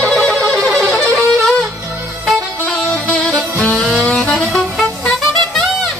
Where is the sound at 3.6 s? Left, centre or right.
Left.